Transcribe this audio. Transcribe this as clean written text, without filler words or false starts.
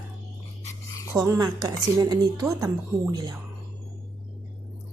ของมักก็สิแม่นอันนี้ตั่ว ตำบักหุ่งนี่แหล้ว